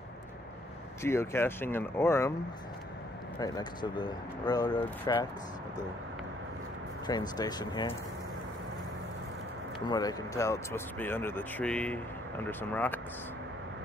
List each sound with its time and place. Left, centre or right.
1.0 s speech: centre
3.3 s speech: centre
7.1 s speech: centre
9.8 s speech: centre